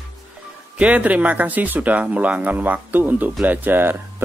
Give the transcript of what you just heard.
Oke, terima kasih sudah meluangkan waktu untuk belajar.